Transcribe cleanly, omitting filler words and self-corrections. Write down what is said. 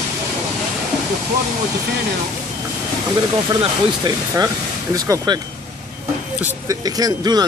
They're flooding with the fan out. I'm going to go in front of that police tape, huh? And just go quick. Just, they can't do nothing.